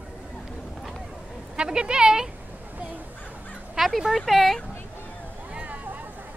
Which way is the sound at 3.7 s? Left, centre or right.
Centre.